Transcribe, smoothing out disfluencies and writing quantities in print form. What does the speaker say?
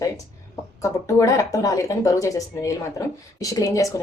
ఒక్క బొట్టు కూడా రక్తం రాలేదు, కానీ బరువు చేసేస్తుంది వేలు మాత్రం. ఫిష్ క్లీన్ చేసుకుని.